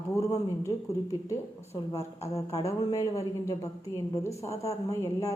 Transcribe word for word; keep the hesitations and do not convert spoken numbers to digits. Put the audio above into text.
அபூர்வம் என்று குறிப்பிட்டு சொல்வார். அதாவது கடவுள் மேல் வருகின்ற பக்தி என்பது சாதாரணமாக எல்லா.